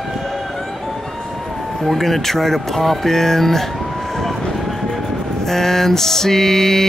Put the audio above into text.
We're gonna try to pop in and see.